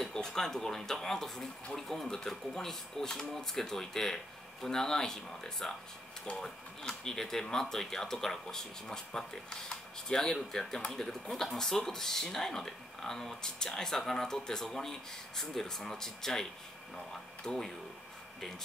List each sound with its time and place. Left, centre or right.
0.0 s speech: centre